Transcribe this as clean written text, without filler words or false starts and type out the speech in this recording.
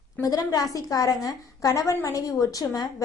மிதுனம் ராசிக்காரங்க கணவன் மனைவி ஒற்றுமை,